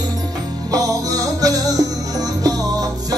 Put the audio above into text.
Bog'i bilan.